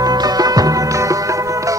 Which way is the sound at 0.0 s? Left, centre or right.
Right.